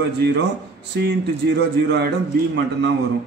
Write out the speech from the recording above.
0, C into 0 0 ஆகிடும், B மட்டும்தான் வரும்.